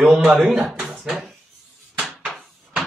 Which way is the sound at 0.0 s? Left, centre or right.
Centre.